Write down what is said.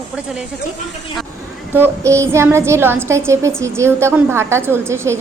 উপরে চলে এসেছি। তো এই যে আমরা যে লঞ্চটায় চেপেছি, যেহেতু এখন ভাটা চলছে সেই।